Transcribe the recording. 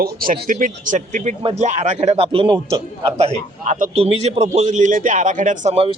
शक्तीपीठ मधल्या आराखड्यात आपलं नव्हतं. आता तुम्ही जे प्रपोजल लिहिले ते आराखड्यात समाविष्ट.